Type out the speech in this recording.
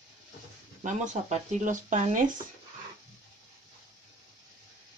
Vamos a partir los panes.